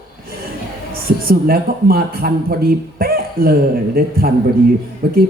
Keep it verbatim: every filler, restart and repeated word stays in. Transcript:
สุดๆแล้วก็มาทันพอดีเป๊ะเลยได้ทันพอดีเมื่อกี้